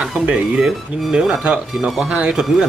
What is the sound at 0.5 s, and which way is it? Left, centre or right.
Speech, centre.